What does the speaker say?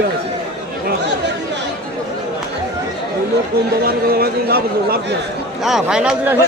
না, ফাইনাল।